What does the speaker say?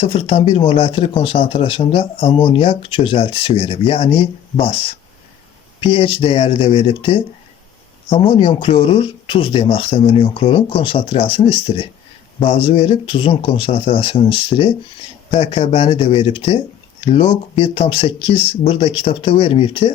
0,1 molarite konsantrasyonda amonyak çözeltisi verib. Yəni baz. pH değeri de veribdi. Amonyum klorür tuz deməkdir. Amonyum klorun konsantrasyonu istiri. Bazı verib tuzun konsantrasyonu istiri. pKb-ni də veribdi. Log 1,8 burada kitapta vermeyipti.